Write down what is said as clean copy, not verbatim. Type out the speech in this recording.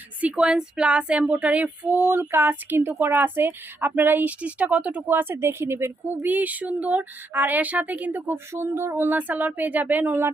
Sequence plus embroidery ফুল কাজ কিন্তু করা আছে। আপনারা স্টিচটা কতটুকু আছে দেখে নেবেন, খুবই সুন্দর। আর এর সাথে কিন্তু খুব সুন্দর ওড়না সালোয়ার পেয়ে যাবেন। ওড়না।